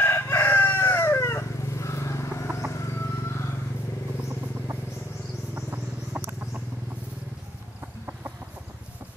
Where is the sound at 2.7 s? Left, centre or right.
Left.